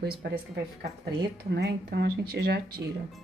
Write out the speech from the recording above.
Depois parece que vai ficar preto, né? Então a gente já tira.